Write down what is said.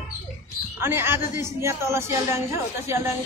अनि आज चाहिँ यहाँ तल स्यालडाङ्गी छ, उता स्यालडाङ्गी।